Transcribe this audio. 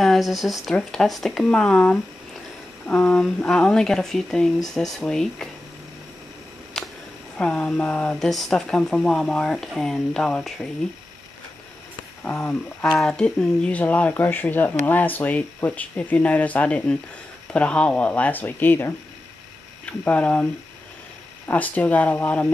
Guys, this is Thriftastic Mom. I only got a few things this week from this stuff come from Walmart and Dollar Tree. I didn't use a lot of groceries up from last week, which if you notice I didn't put a haul up last week either. But I still got a lot of